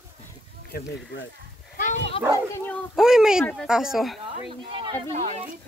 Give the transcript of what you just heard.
Can make bread. How often can you Uy, may aso. Every year?